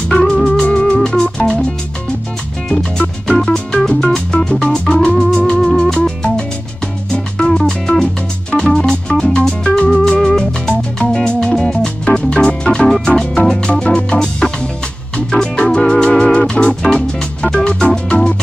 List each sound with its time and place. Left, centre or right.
0.5 s music: left
2.7 s music: centre